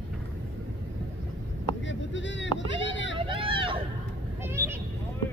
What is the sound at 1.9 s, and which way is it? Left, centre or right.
Vehicle, left.